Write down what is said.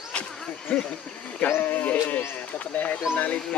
កាត់និយាយ ទៅប៉ុណ្ណេះហើយទៅណាលី។